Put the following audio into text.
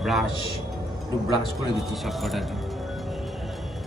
Brush, একটু brush করে দিচ্ছি সব কটাকে।